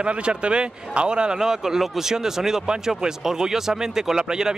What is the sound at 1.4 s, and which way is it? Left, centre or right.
Speech, centre.